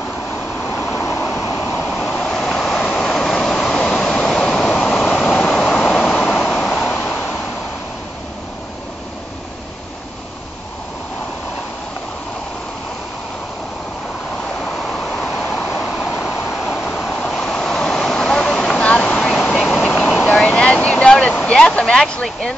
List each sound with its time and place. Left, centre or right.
0.7 s vehicle: left
2.1 s waves: centre
14.9 s vehicle: centre
15.8 s vehicle: centre
16.7 s waves: centre
19.9 s vehicle: centre